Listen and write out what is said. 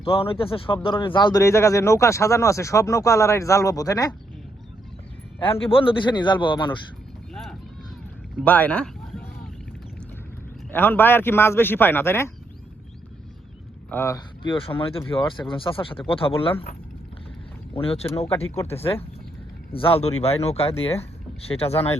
তখন হইতেছে সব ধরনের জাল ধরে এই জায়গা যে নৌকা সাজানো আছে সব নৌকা আলারাই জাল পাবো, তাই না? এখন কি বন্ধ দিছে নি জাল পাবো মানুষ? বাই না এখন বাই আর কি মাছ বেশি পায় না, তাই না? প্রিয় সম্মানিত ভিউয়ার্স, একজন চাচার সাথে কথা বললাম, উনি হচ্ছে নৌকা ঠিক করতেছে, জাল দড়ি ভাই নৌকা দিয়ে, সেটা জানাই।